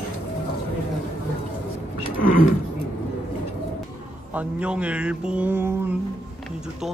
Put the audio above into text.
안녕 일본. 이제.